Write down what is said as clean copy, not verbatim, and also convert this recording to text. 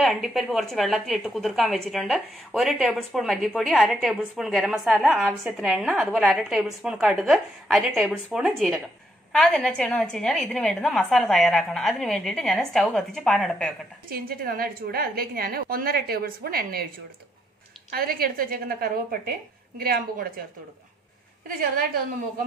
അണ്ടിപ്പരിപ്പ് കുറച്ച് വെള്ളത്തിലിട്ട് കുതിർക്കാൻ വെച്ചിട്ടുണ്ട്. 1 ടേബിൾ സ്പൂൺ മല്ലിപ്പൊടി, അര ടേബിൾ സ്പൂൺ ഗരം മസാല, ആവശ്യത്തിന് എണ്ണ, അതുപോലെ അര ടേബിൾ സ്പൂൺ കടുക്, അര ടേബിൾ സ്പൂൺ ജീരകം. ആദ്യം എന്നാ ചെയ്യണമെന്ന് വെച്ച് കഴിഞ്ഞാൽ ഇതിന് വേണ്ടുന്ന മസാല തയ്യാറാക്കണം. അതിന് വേണ്ടിയിട്ട് ഞാൻ സ്റ്റൗ കത്തിച്ച് പാനടപ്പ വെക്കട്ടെ. ചീനച്ചട്ടി നന്നായിട്ട് ചൂട്. അതിലേക്ക് ഞാൻ 1.5 ടേബിൾ സ്പൂൺ എണ്ണ ഒഴിച്ചു കൊടുത്തു. അതിലേക്ക് എടുത്ത് വെച്ചേക്കുന്ന കറുവപ്പട്ടയും ഗ്രാമ്പും കൂടെ ചേർത്ത് കൊടുക്കാം. ഇത് ചെറുതായിട്ടൊന്ന് മൂക്കുമ്പോൾ